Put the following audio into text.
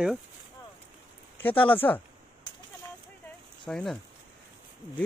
हो? खेताला छ? छैन।